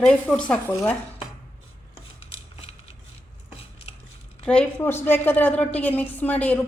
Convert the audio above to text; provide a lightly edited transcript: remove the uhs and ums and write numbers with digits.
Dry fruits ಹಾಕೊಳ್ಳುವ. Dry fruits ಬೇಕಾದರೆ ಅದರೊಟ್ಟಿಗೆ mix ಮಾಡಿ.